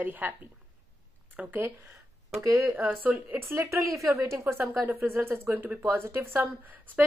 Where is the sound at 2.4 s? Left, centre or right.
Right.